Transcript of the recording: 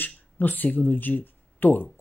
no signo de Touro.